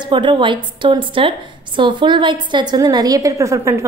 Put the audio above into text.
போடுற white stone stud. So full white studs வந்து நிறைய பேர் ப்ரிஃபர் பண்ணுறாங்க.